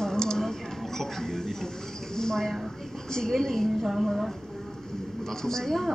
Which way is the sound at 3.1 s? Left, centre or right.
Centre.